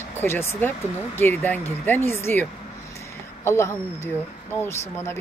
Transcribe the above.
Kocası da bunu geriden geriden izliyor. Allah'ım diyor, ne olursun bana bir